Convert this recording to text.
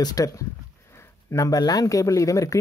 Tester. நம்ம land cable இதேமாதிரி.